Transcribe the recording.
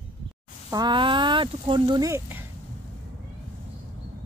ป๊าดทุกคนดูนี่